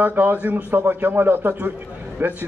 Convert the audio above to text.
Gazi Mustafa Kemal Atatürk ve